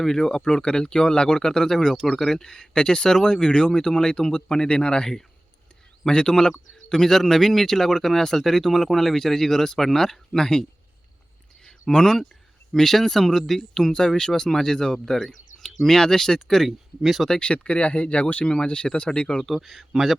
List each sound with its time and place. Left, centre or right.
0.0 s speech: centre
11.6 s a sound: centre
12.7 s speech: centre
16.6 s speech: centre
17.4 s speech: left
19.9 s speech: centre